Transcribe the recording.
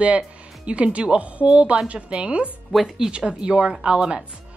It. You can do a whole bunch of things with each of your elements.